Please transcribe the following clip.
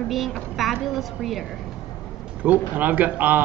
Being a fabulous reader. Cool. And I've got